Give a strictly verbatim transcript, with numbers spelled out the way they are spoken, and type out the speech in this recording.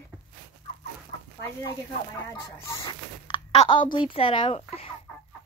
Why did I give out my address? I'll, I'll bleep that out.